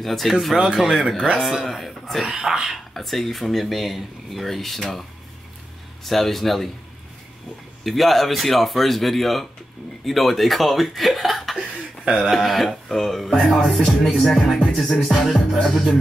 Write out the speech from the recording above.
Chris Brown coming in aggressive. I take you from your man. You already know. Savage Nelly. If y'all ever seen our first video, you know what they call me. Oh, artificial niggas acting like bitches and they started up an epidemic.